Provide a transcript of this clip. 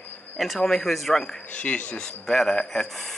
And tell me who's drunk. She's just better at